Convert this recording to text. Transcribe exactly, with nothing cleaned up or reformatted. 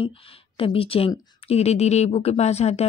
तभी चेंग धीरे धीरे ईबो के पास आता है।